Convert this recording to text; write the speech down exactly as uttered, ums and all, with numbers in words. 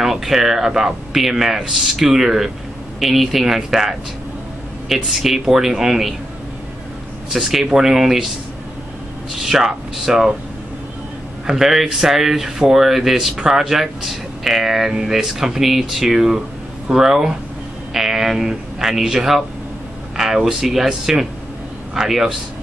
Don't care about B M X, scooter, anything like that. It's skateboarding only. It's a skateboarding only shop. So I'm very excited for this project and this company to grow, and I need your help. I will see you guys soon. Adios.